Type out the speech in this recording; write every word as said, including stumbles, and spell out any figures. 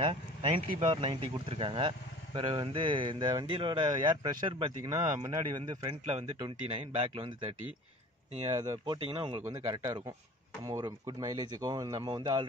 Ninety பார் ninety கொடுத்துருக்காங்க. பிறகு வந்து இந்த வண்டியோட ஏர் ப்ரெஷர் பார்த்தீங்கன்னா முன்னாடி வந்து ஃப்ரண்ட்டில் வந்து டுவெண்ட்டி நைன், பேக்கில் வந்து தேர்ட்டி. நீங்கள் அதை போட்டிங்கன்னா உங்களுக்கு வந்து கரெக்டாக இருக்கும். நம்ம ஒரு குட் மைலேஜுக்கும் நம்ம வந்து ஆல்ரெடி.